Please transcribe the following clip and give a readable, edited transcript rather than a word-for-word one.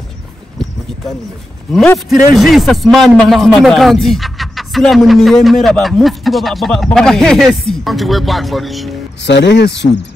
Mu gitanda. Mufti Regis Asumani Mahatma Gandhi. Isilamu ntiyemera ba mufti b'abahehesi. Salehe Sudi.